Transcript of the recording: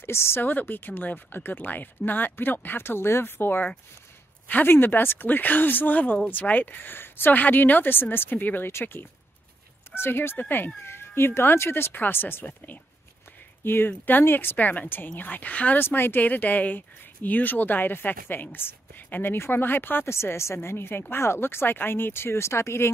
Is so that we can live a good life. Not, we don't have to live for having the best glucose levels, right? So how do you know this? And this can be really tricky. So here's the thing. You've gone through this process with me. You've done the experimenting. You're like, how does my day-to-day usual diet affect things? And then you form a hypothesis, and then you think, wow, it looks like I need to stop eating.